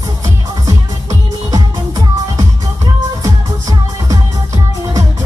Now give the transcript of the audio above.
สักทีโอชีวิตนี้ไม่ได้ดังใจก็เพราะว่าเธอผู้ชายไม่ไปหัวใจเรา